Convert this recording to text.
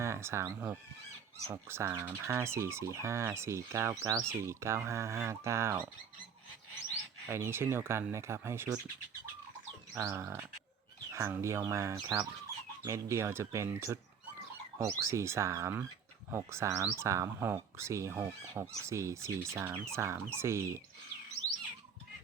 5 3 6 6 3 5 4 4 5 4 9 9 4 9 5 5 9 ใบนี้เช่นเดียวกันนะครับ ให้ชุด ห่างเดียวมาครับ เม็ดเดียวจะเป็นชุด 6 4 3 6 3 3 6 4 6 6 4 4 3 3 4